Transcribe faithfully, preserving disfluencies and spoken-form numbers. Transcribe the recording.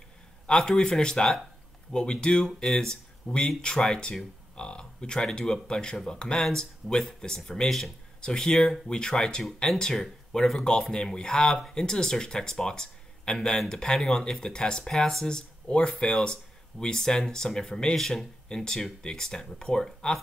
After we finish that, what we do is we try to uh, we try to do a bunch of uh, commands with this information. So here we try to enter whatever golf name we have into the search text box, and then depending on if the test passes or fails, we send some information into the extent report after.